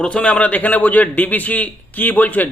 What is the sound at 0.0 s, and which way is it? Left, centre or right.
A man's voice, left.